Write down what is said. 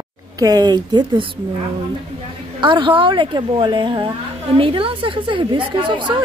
Kijk, dit is mooi. Arhau lekker boleh. In Nederland zeggen ze hibiscus of zo.